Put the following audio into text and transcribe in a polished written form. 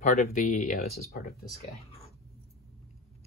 Part of the, yeah, this is part of this guy.